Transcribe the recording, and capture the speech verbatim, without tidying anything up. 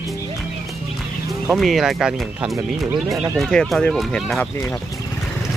เขามีรายการแข่งขันแบบนี้อยู่เรื่อยๆนะกรุงเทพเท่าที่ผมเห็นนะครับนี่ครับ